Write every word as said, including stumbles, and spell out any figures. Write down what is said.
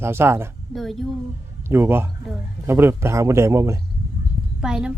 สาวซ่านะ โดยอยู่ อยู่บ่ โดย เราบ่ได้ไปหาหมดแดงบ่มื้อนี้ ไปน้ำ.